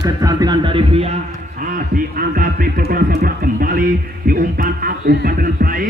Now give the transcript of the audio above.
Kecantikan dari Via. Diangkat triple kurang sempurna, kembali diumpan up, umpan dengan baik.